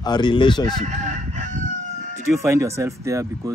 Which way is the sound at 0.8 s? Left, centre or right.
Right.